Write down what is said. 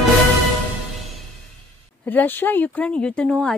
Russia Ukraine યુદ્ધનો.